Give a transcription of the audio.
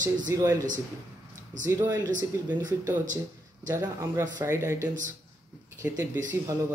Zero oil recipe. Zero oil রেসিপির বেনিফিটটা হচ্ছে, যারা আমরা ফ্রাইড আইটেমস খেতে বেশি ভালোবাসি।